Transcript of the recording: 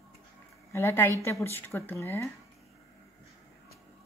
நல்லா டைட்டாக பிடிச்சிட்டு கொத்துங்க.